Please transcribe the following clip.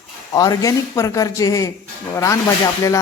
Organic प्रकारचे हे रानभाज्या आपल्याला.